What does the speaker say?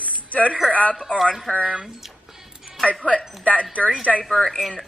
Stood her up on her. I put that dirty diaper in.